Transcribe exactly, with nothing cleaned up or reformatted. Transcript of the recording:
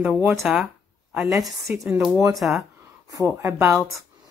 The water, I let it sit in the water for about.